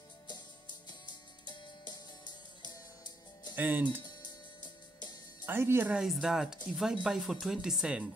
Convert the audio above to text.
And I realized that if I buy for 20 cents,